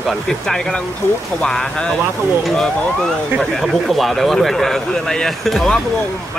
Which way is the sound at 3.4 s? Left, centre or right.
Centre.